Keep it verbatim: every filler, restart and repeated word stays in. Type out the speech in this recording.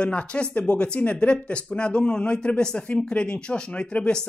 În aceste bogății nedrepte, spunea Domnul, noi trebuie să fim credincioși, noi trebuie să